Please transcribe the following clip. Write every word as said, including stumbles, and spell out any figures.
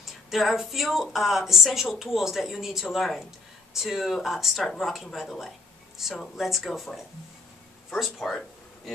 There are a few uh, essential tools that you need to learn to uh, start rocking right away. So let's go for it. First part.